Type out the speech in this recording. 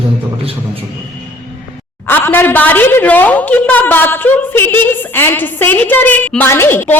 জনতা পার্টির সাধারণ সম্পাদক। আপনার বাড়ির রং কিংবা bathroom fittings and sanitary মানে।